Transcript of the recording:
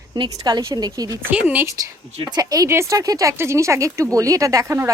Next collection দেখিয়ে দিচ্ছি। Next, আচ্ছা এই ড্রেসটার ক্ষেত্রে একটা জিনিস আগে একটু বলি, এটা দেখানোর।